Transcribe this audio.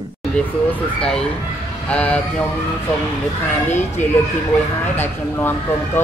ជំរាបសួរសួស្តីខ្ញុំសូមជម្រាបថានេះជាលើកទី1ហើយដែលខ្ញុំនាំកូន។